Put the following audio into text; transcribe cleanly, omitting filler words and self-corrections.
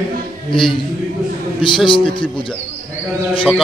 এই বিশেষ তিথি পূজা। সকাল।